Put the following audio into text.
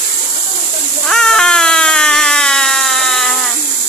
Ah!